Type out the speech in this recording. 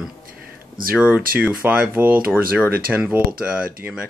0 to 5 volt or 0 to 10 volt DMX.